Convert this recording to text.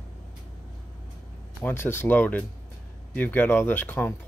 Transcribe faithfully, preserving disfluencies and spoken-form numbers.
Once it's loaded, you've got all this COM.